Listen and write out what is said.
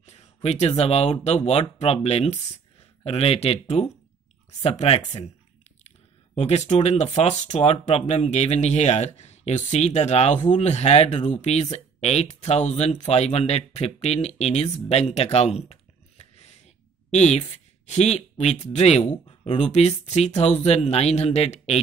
which is about the word problems related to subtraction. Okay student, the first word problem given here, you see that Rahul had rupees 8,515 in his bank account. If he withdrew rupees 3,980